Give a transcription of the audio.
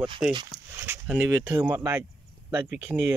ទេសអានេះវាធ្វើមកដាច់ដាច់ពីគ្នា។